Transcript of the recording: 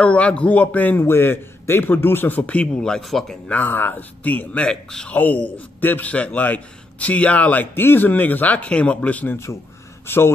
Era I grew up in where they producing for people like fucking Nas, DMX, Hove, Dipset, like T.I., like these are niggas I came up listening to. So